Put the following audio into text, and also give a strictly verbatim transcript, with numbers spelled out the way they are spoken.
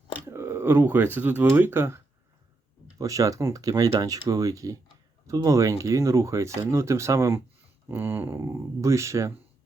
Рухається. Тут велика площадка, ну, такий майданчик великий. Тут маленький, він рухається. Ну, тим самим м, ближче.